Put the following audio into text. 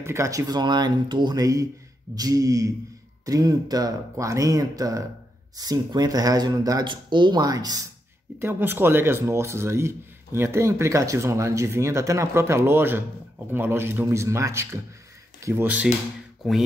Aplicativos online em torno aí de 30, 40, R$ 50 unidades ou mais. E tem alguns colegas nossos aí, em até aplicativos online de venda, até na própria loja, alguma loja de numismática que você conhece.